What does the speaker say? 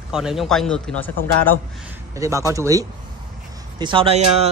Còn nếu như quay ngược thì nó sẽ không ra đâu. Thì bà con chú ý. Thì sau đây.